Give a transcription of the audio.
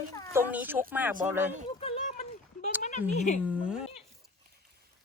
ตรงนี้ชุกมากบอกเลย เบิ่งมันอันนี้